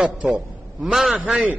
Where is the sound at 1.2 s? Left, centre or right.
Right.